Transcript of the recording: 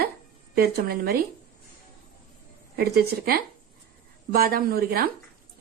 பேரிச்சம்பழம் இந்த மாதிரி எடுத்து வச்சிருக்கேன். பாதாம் 100 கிராம்.